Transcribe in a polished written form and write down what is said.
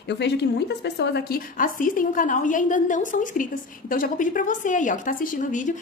Eu vejo que muitas pessoas aqui assistem o canal e ainda não são inscritas. Então já vou pedir pra você aí, ó, que tá assistindo o vídeo,